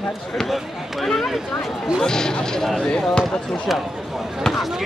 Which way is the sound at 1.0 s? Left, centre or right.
Centre.